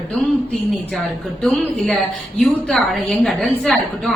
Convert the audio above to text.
இருக்கட்டும், டீனேஜா இருக்கட்டும், இல்ல யூத் யங் அடல்ட்ஸா இருக்கட்டும்.